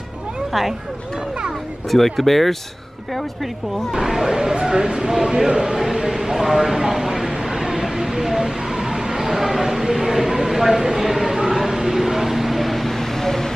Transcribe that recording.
Hi. Do you like the bears? The bear was pretty cool.